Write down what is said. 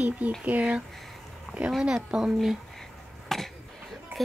You girl. Growing up on me.